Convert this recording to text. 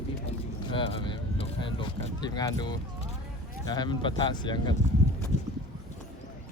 เออหลบให้หลบกันทีมงานดู อย่าให้มันปะทะเสียงกัน